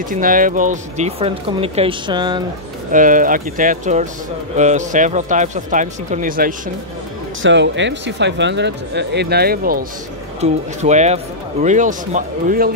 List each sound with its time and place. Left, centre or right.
0.1 s speech: right
2.9 s speech: right